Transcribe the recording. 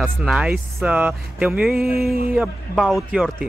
That's nice. Tell me about your team.